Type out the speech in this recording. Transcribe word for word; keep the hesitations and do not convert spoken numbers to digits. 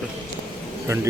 Ranjit.